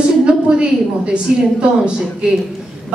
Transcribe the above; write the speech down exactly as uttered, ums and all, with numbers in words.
Entonces no podemos decir entonces que